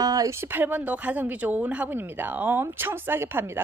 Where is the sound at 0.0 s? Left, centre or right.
Centre.